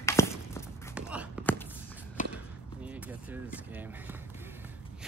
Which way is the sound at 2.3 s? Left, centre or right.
Centre.